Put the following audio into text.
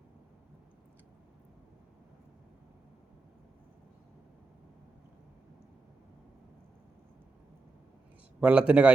വെള്ളത്തിന്റെ.